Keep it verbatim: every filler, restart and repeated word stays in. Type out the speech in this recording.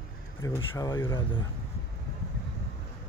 Privršavaju radove.